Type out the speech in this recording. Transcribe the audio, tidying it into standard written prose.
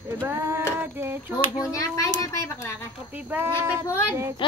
Happy birthday to โอ้โห ย่าไป ย่าไปบักหลากอะ Happy birthday.